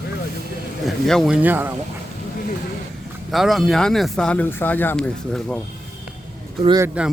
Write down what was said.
ရက်ဝင်ကြတာပေါ့။ဒါတော့အများနဲ့စားလို့စားကြမယ်ဆိုတဲ့ဘောသူတို့ရဲ့တန်။